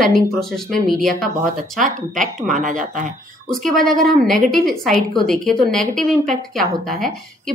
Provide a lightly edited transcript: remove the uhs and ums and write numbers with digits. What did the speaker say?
Learning process में media का बहुत अच्छा इम्पैक्ट माना जाता है। उसके बाद अगर हम नेगेटिव साइड को देखें तो नेगेटिव इम्पैक्ट क्या होता है कि